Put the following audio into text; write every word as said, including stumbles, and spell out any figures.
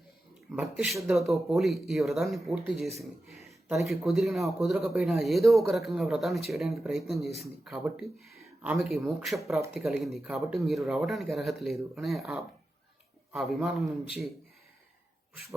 భక్తి శ్రద్ధలతో పోలి ఈ వ్రతాన్ని పూర్తి చేసింది. తనకి కుదిరినా కుదరకపోయినా ఏదో ఒక రకంగా వ్రతాన్ని చేయడానికి ప్రయత్నం చేసింది. కాబట్టి ఆమెకి మోక్ష ప్రాప్తి కలిగింది. కాబట్టి మీరు రావడానికి అర్హత లేదు అనే ఆ ఆ విమానం నుంచి పుష్ప.